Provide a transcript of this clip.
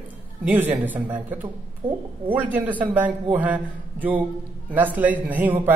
New generation bank है। तो वो old generation bank वो हैं जो नेशनलाइज नहीं हो पाए।